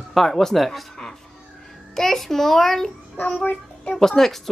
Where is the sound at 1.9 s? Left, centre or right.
Centre.